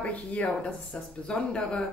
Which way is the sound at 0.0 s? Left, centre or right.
Left.